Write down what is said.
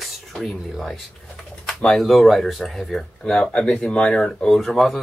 Extremely light. My Lowriders are heavier. Now, admittedly, mine are an older model.